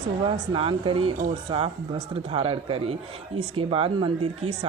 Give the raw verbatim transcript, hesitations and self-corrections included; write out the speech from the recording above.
सुबह स्नान करें और साफ वस्त्र धारण करें। इसके बाद मंदिर की।